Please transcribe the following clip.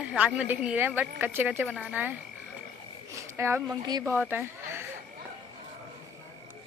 रात में दिख नहीं रहे हैं, बट कच्चे कच्चे बनाना है। यहाँ मंकी बहुत हैं।